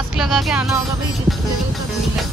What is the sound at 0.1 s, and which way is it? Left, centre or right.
Music, centre.